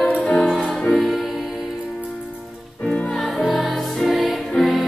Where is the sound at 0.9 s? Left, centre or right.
Centre.